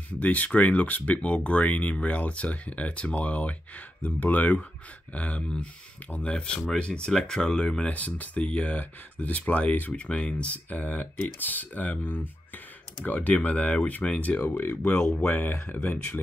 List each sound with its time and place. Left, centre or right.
0.2 s speech: left
6.3 s speech: centre
7.9 s speech: left
14.5 s speech: left
14.8 s speech: left
15.1 s speech: left